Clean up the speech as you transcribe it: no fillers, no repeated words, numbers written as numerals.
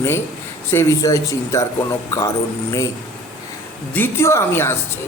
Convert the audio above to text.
নেই, সে বিষয়ে চিন্তার কোনো কারণ নেই। দ্বিতীয় আমি আসছি।